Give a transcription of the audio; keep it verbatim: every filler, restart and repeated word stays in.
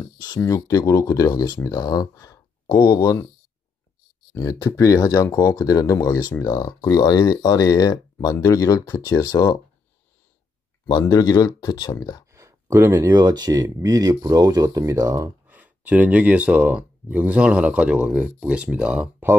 십육 대 구로 그대로 하겠습니다. 고급은 예, 특별히 하지 않고 그대로 넘어가겠습니다. 그리고 아래, 아래에 만들기를 터치해서 만들기를 터치합니다. 그러면 이와 같이 미디어 브라우저가 뜹니다. 저는 여기에서 영상을 하나 가져가 보겠습니다.